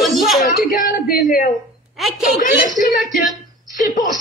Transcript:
Akka ara d-iniɣ. Akka. Mačči akken. C'est pour